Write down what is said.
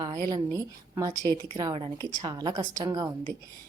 కాయలన్నీ మా చేతికి రావడానికి చాలా కష్టంగా ఉంది.